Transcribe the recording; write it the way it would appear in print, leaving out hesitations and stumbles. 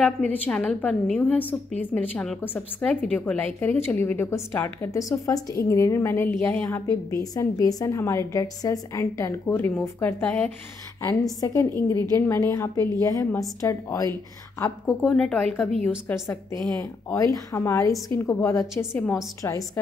आप मेरे चैनल पर न्यू हैं सो प्लीज़ मेरे चैनल को सब्सक्राइब, वीडियो को लाइक करेंगे। चलिए वीडियो को स्टार्ट करते हैं। So first ingredient मैंने लिया है यहाँ पे बेसन। बेसन हमारे dead cells and ton को रिमूव करता है। And second ingredient मैंने यहाँ पे लिया है मस्टर्ड ऑयल। आप कोकोनट ऑयल का भी यूज़ कर सकते हैं। ऑयल हमारी स्किन को बहुत अच्छे से मॉइस्चराइज।